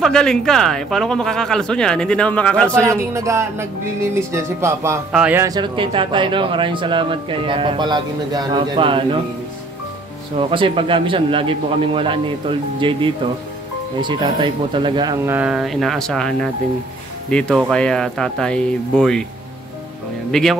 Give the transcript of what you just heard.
Pagaling ka. Eh, paano ka makakakalso niyan? Hindi naman makakalso yung... Palaging naglilinis dyan si Papa. Ah, yan. Shout kay Oo, si tatay, no? Papa. Maraming salamat kay Papa palaging nag-ano dyan, Papa, no? naglilinis. So, kasi pag minsan, lagi po kaming wala ni Tol J dito. Eh, si tatay po talaga ang inaasahan natin dito kay Tatay Boy. So, yan. Bigyan